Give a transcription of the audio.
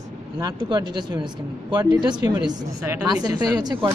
Nerve to quadratus femoris কেন? কোয়াড্রেটাস femoris মাসেলটাই হচ্ছে।